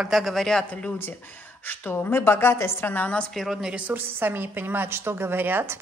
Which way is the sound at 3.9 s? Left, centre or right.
Right.